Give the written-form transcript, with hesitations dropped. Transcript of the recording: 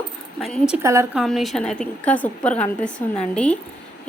మంచి colour combination అయితే ఇంకా సూపర్గా అనిపిస్తుందండి.